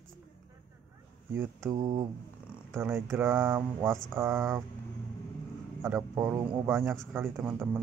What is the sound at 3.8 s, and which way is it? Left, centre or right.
Speech, centre.